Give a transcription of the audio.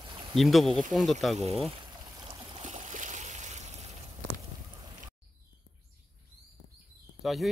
님도 보고 뽕도 따고. 자,